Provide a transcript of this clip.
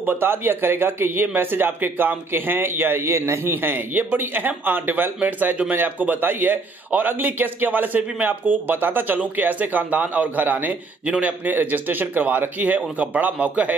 बता दिया करेगा कि ये मैसेज आपके काम के हैं या ये नहीं हैं। ये बड़ी अहम डेवलपमेंट्स है जो मैंने आपको बताई है। और अगली केस के हवाले से भी मैं आपको बताता चलूं कि ऐसे खानदान और घराने जिन्होंने अपने रजिस्ट्रेशन करवा रखी है उनका बड़ा मौका है।